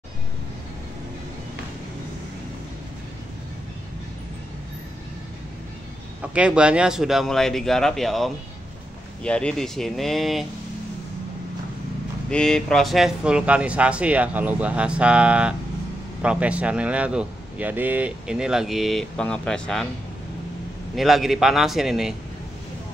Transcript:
Oke, bannya sudah mulai digarap ya Om. Jadi di sini di proses vulkanisasi ya kalau bahasa profesionalnya tuh. Jadi ini lagi pengepresan. Ini lagi dipanasin ini.